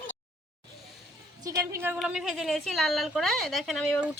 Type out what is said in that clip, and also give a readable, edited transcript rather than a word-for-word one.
Chicken ফিঙ্গারগুলো আমি ভেজে নিয়েছি লাল লাল করে। দেখেন আমি এবার উঠিয়ে।